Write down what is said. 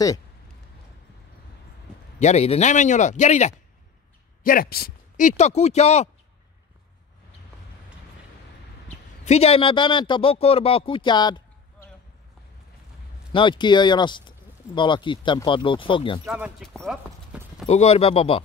Gyere ide, ne menj oda, gyere ide! Gyere, psst, itt a kutya! Figyelj, mert bement a bokorba a kutyád! Nehogy kijöjjön, azt valaki itten padlót fogjon. Ugorj be, baba!